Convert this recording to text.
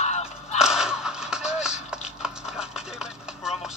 Dead! God damn it! We're almost.